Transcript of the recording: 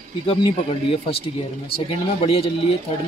Pickup नहीं पकड़ रही है फर्स्ट गियर में, सेकंड में बढ़िया चल रही है, थर्ड।